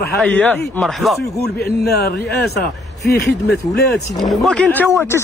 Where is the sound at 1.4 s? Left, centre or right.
Left.